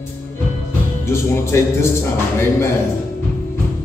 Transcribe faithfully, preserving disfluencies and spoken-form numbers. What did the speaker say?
Just want to take this time, amen.